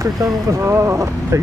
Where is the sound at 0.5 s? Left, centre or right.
Right.